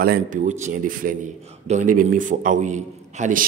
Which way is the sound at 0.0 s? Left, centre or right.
Right.